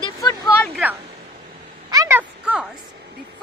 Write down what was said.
The football ground. And of course, the